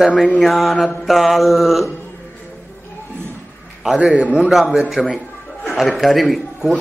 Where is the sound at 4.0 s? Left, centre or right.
Right.